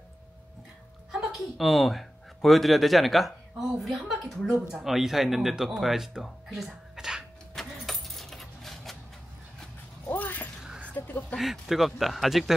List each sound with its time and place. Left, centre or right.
1.1 s speech: centre
7.5 s keys jangling: centre
10.1 s a sound: left
11.0 s speech: left
11.3 s speech: centre